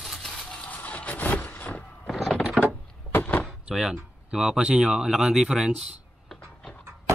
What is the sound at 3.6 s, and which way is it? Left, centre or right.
Speech, centre.